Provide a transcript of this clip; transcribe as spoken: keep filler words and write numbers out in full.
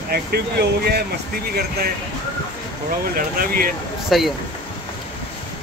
Active भी हो गया है, मस्ती भी करता है, थोड़ा वो लड़ता भी है। सही है।